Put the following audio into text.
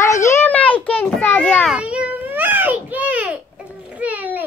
What are you making, Cedra? You make it silly.